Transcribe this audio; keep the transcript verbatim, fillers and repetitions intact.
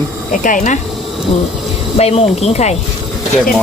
ไก่ๆมานี่ใบม่วงขิงไข่ แกงหมอ